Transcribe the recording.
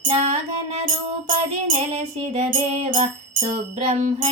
ನಾಗನ ರೂಪದಿ ನೆಲೆಸಿದ ದೇವ ಸುಬ್ರಹ್ಮಣ್ಯ.